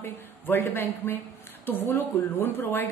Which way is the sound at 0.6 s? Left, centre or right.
Left.